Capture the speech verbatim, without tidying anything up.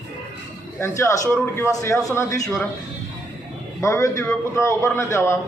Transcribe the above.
यांच्या अश्वारूढ किंवा सिंहासनाधीश्वर भव्य दिव्य पुतळा उभारण्यात यावा.